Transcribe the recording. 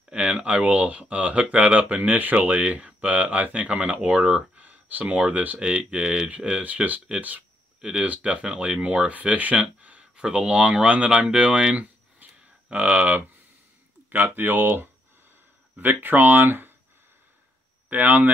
And I will hook that up initially, but I think I'm going to order some more of this 8 gauge. It's just, it is definitely more efficient for the long run that I'm doing. Got the old Victron down.